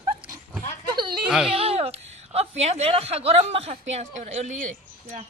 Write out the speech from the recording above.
লি। ओ प्याज एउटा खा, गरममा खा प्याज एउटा, यो লি।